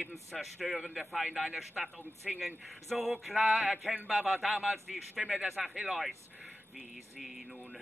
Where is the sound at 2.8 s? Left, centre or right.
Centre.